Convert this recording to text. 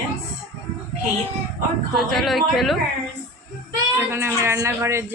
তো চলো ওই খেলুক, এখন আমি রান্নাঘরে।